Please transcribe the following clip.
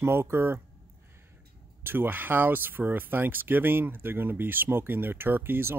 Smoker to a house for Thanksgiving. They're going to be smoking their turkeys.